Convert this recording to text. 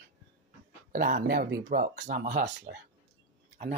But I'll never be broke because I'm a hustler. I know.